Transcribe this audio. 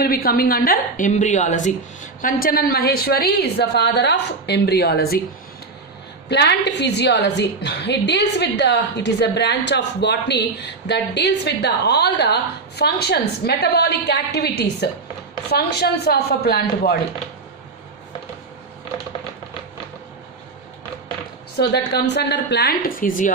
Will be coming under embryology. Panchanan Maheshwari is the father of embryology. Plant physiology. It deals with the, it is a branch of botany that deals with all the functions, metabolic activities, functions of a plant body. So that comes under plant physiology.